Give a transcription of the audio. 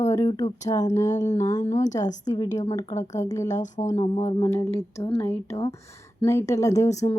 Our YouTube channel. ನಾನು ಜಾಸ್ತಿ video ಮಾಡ್ಕೊಳಕ್ಕಾಗಲಿಲ್ಲ, phone ಅಮ್ಮವ್ರ ಮನೇಲಿತ್ತು. ನೈಟೆಲ್ಲ ದೇವ್ರ ಸಾಮಾನು.